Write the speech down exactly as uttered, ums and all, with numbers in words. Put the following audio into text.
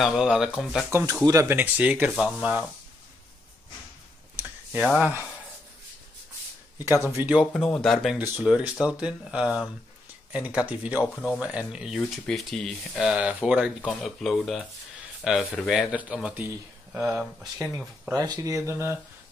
Dan wel, dat komt, dat komt goed, daar ben ik zeker van, maar ja, ik had een video opgenomen, daar ben ik dus teleurgesteld in. Um, en ik had die video opgenomen en YouTube heeft die, uh, voordat ik die kon uploaden, uh, verwijderd, omdat die uh, schending van privacy redenen.